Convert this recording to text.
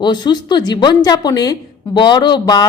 ও সুস্থ জীবনযাপনে বড়।